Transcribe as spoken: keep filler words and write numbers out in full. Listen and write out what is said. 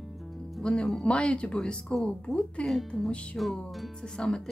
Вони мають обов'язково бути, тому що це саме те,